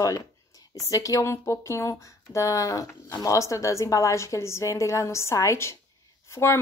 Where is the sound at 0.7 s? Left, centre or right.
Left.